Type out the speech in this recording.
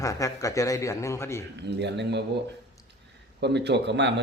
5 แพ็คก็จะได้เดือนหนึงพอดี เดือนหนึ่งมาบุ คนมีโชคเข้ามา